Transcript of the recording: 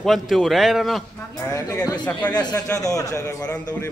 Quante ore erano? Mica questa qua che ha assaggiato oggi era 40 ore.